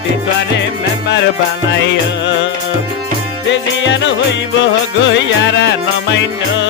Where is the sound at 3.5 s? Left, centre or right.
Left.